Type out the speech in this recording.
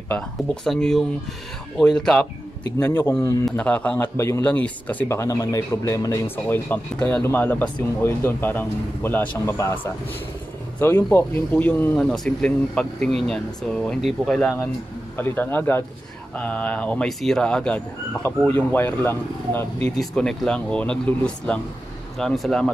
Pa. Bubuksan nyo yung oil cap, tignan nyo kung nakakaangat ba yung langis kasi baka naman may problema na yung sa oil pump. Kaya lumalabas yung oil doon, parang wala siyang mabasa. So yun po yung simpleng pagtingin niyan. So hindi po kailangan palitan agad o may sira agad. Baka po yung wire lang, nagdi-disconnect lang o naglulus lang. Maraming salamat.